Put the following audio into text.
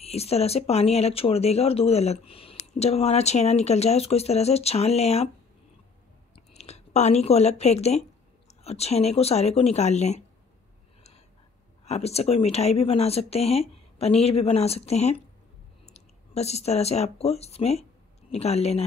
इस तरह से पानी अलग छोड़ देगा और दूध अलग। जब हमारा छेना निकल जाए उसको इस तरह से छान लें आप, पानी को अलग फेंक दें और छेने को सारे को निकाल लें। आप इससे कोई मिठाई भी बना सकते हैं, पनीर भी बना सकते हैं। बस इस तरह से आपको इसमें निकाल लेना है।